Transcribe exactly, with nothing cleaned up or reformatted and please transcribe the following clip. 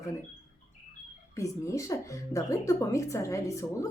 Пізніше Давид допоміг цареві Саулу.